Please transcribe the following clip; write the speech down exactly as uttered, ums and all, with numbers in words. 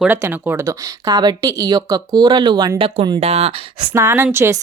కూడా తినకూడదు. కాబట్టి ఈ యొక్క కూరలు వండకుండా స్నానం చేసే.